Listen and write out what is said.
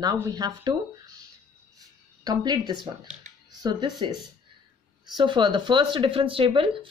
Now we have to complete this one. So this is, so for the first difference table,